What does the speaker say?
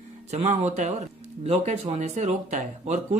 जमा होता है और ब्लॉकेज होने से रोकता है और।